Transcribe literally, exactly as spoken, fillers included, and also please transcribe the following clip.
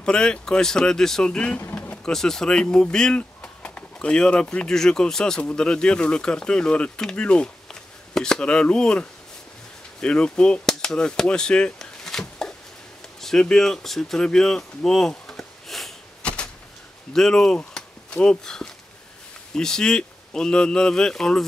Après, quand il sera descendu, quand ce sera immobile, quand il n'y aura plus du jeu comme ça, ça voudra dire que le carton il aura tout bulot. Il sera lourd et le pot il sera coincé. C'est bien, c'est très bien. Bon, de l'eau, hop. Ici, on en avait enlevé.